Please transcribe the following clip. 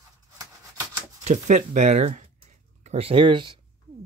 to fit better. Of course, here's